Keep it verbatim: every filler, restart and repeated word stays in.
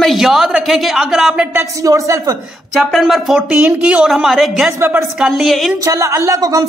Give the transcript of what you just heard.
याद रखें कि अगर आपने tax yourself chapter number fourteen की और हमारे गेस पेपर्स कर लिए, इंशाल्लाह अल्लाह को।